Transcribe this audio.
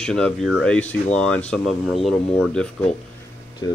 Of your AC line, some of them are a little more difficult to